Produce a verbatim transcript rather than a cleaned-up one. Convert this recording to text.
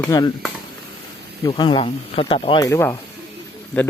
เงิน อยู่ข้างหลังเขาตัดอ้อยหรือเปล่า